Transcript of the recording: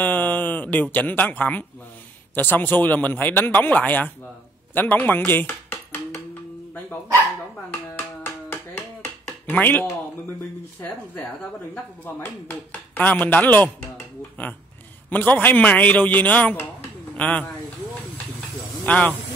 Điều chỉnh tác phẩm. Rồi xong xuôi rồi mình phải đánh bóng lại à? Vâng. Đánh bóng bằng gì? Đánh bóng bằng cái máy bò, mình xé bằng rẻ ra, bắt đầu nắp vào máy mình bụt. À, mình đánh luôn. Vâng, bụt. À. Mình có phải mài đồ gì nữa không? Có, mình mài giũa, mình chỉnh sửa. À.